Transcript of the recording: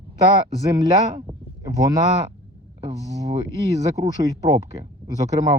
Та земля, вона і закручують пробки. Зокрема,